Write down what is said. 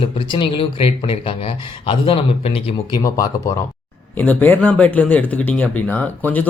பிரச்சனைகளையும் கிரியேட் பண்ணியிருக்காங்க. அதுதான் நம்ம இப்போ இன்றைக்கி முக்கியமாக பார்க்க போகிறோம். இந்த பேர்ணாம்பேட்டிலேருந்து எடுத்துக்கிட்டிங்க அப்படின்னா கொஞ்சம்.